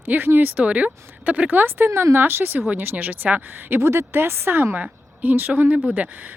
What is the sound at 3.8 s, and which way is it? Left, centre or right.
Speech, right.